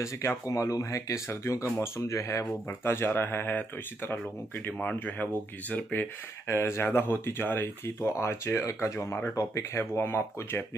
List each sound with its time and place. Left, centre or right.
0.0 s speech: left; by 6.0 s centre
6.5 s speech: left